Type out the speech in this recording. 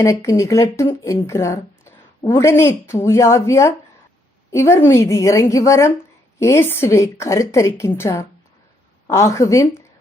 எனக்கு நிகழட்டும் என்கிறார். உடனே தூயாவியார் இவர் மீது இறங்கி வர இயேசுவை கருத்தரிக்கின்றார். ஆகவே